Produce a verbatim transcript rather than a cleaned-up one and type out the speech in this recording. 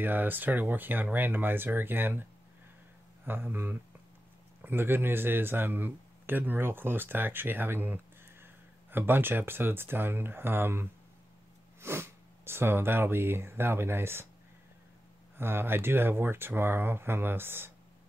Uh, started working on Randomizer again. Um, the good news is I'm getting real close to actually having a bunch of episodes done. Um, so that'll be that'll be nice. Uh, I do have work tomorrow, unless